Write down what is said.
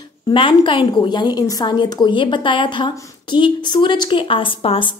Mankind को यानी इंसानियत को ये बताया था कि सूरज के आसपास।